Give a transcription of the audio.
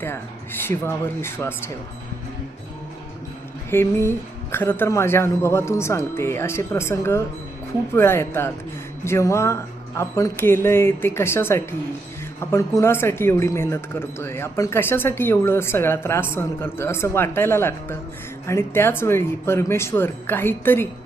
त्या शिवावर विश्वास ठेवा. हे मी खरं तर माझ्या अनुभवातून सांगते. असे प्रसंग खूप वेळा येतात जेव्हा आपण केलं आहे ते कशासाठी, आपण कुणासाठी एवढी मेहनत करतो आहे, आपण कशासाठी एवढं सगळा त्रास सहन करतो आहे असं वाटायला लागतं. आणि त्याचवेळी परमेश्वर काहीतरी.